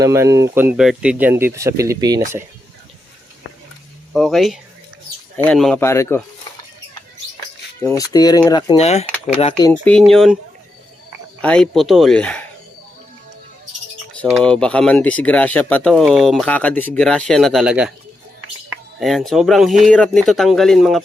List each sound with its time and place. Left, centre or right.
0.0 s speech: centre
4.1 s speech: centre
7.8 s speech: centre
9.8 s speech: centre
11.3 s speech: centre
14.3 s speech: centre
18.9 s speech: centre